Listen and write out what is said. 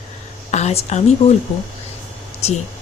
আজ আমি বলবো যে।